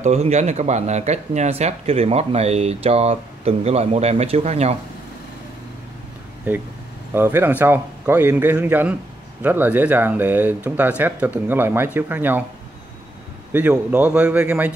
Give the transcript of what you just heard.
Tôi hướng dẫn cho các bạn cách set cái remote này cho từng cái loại model máy chiếu khác nhau. Thì ở phía đằng sau có in cái hướng dẫn rất là dễ dàng để chúng ta set cho từng cái loại máy chiếu khác nhau. Ví dụ đối với cái máy.